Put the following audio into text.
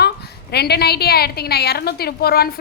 ரெண்டு நைட்டியாக எடுத்தீங்கன்னா 230 ரூபான்னு.